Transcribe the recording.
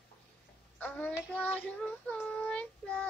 I got a heart.